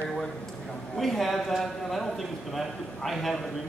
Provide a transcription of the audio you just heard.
Marywood, we don't have. We have that, and I don't think it's been active. I have an agreement.